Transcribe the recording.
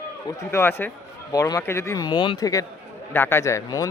কথিত আছে বড় মাকে যদি মন থেকে ডাকা যায়, মন।